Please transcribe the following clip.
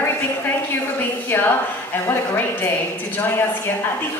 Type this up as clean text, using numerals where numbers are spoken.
Very big thank you for being here, and what a great day to join us here at the